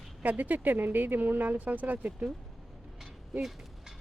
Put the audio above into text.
పెద్ద చెట్టేనండి ఇది, 3-4 సంవత్సరాల చెట్టు.